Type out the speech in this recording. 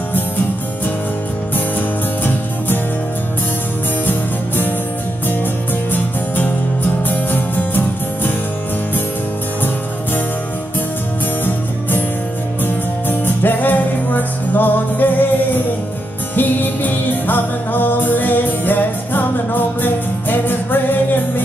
Daddy works a long day. He be coming home late, yes, coming home late, and he's bringing me.